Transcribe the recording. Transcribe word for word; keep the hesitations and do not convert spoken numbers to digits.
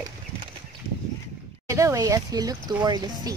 By the way, as you look toward the sea,